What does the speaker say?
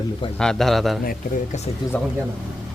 हा, धरा धरा. नाहीतर कसं तू जाऊन द्या ना.